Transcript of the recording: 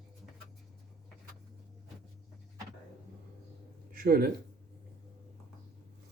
Şöyle.